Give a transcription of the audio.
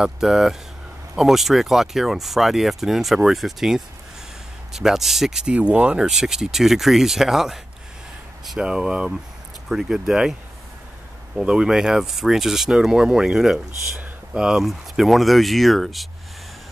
About almost 3 o'clock here on Friday afternoon, February 15th. It's about 61 or 62 degrees out. So it's a pretty good day. Although we may have 3 inches of snow tomorrow morning, who knows? It's been one of those years.